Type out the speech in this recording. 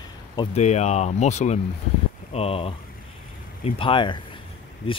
of the Muslim empire. This